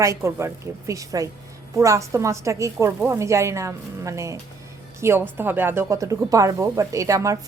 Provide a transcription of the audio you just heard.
Fry করবো আর কি, fish fry. পুরো আস্ত মাছটাকেই করব। আমি জানি না মানে কি অবস্থা হবে, আদৌ কতটুকু পারবো, বাট এটা আমার।